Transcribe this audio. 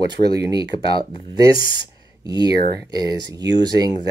What's really unique about this year is using